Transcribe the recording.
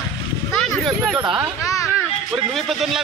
పెద్దోడా? మరి నువ్వే పెద్దోనిలా.